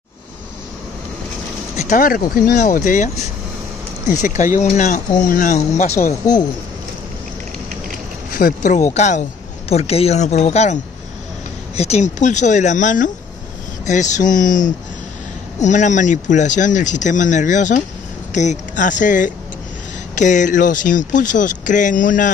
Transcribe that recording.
Estaba recogiendo unas botellas y se cayó un vaso de jugo. Fue provocado porque ellos lo provocaron. Este impulso de la mano es una manipulación del sistema nervioso que hace que los impulsos creen una